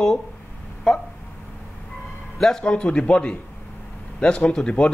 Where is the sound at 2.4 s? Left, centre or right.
Centre.